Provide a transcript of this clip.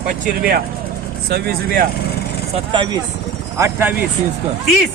25 रुपया, 26 रुपया, 27, 28, 30.